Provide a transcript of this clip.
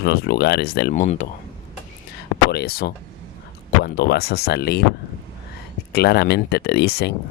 Los lugares del mundo. Por eso, cuando vas a salir, claramente te dicen.